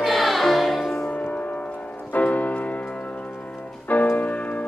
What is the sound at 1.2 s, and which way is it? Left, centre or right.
Music, left.